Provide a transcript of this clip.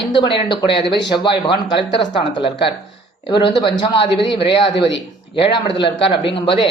5, 12 கூடிய அதிபதி செவ்வாய் பகவான் கலத்திரஸ்தானத்தில் இருக்கார். இவர் வந்து பஞ்சமாதிபதி விரயாதிபதி 7ஆம் இடத்துல இருக்கார். அப்படிங்கும்போது